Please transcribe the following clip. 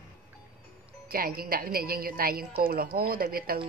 ចាយើងដាក់នេះយើងយកដៃយើងកូររហូតដល់វាទៅ។